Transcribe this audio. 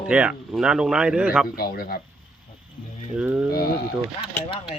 แท้นาลงนายเด้อครับ คือเก่าเลยครับ เออพี่โต ว่างเลยว่างเลย